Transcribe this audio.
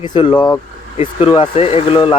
কিছু lock screw আছে, এগুলো।